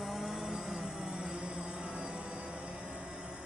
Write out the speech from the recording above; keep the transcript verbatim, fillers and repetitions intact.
(no speech)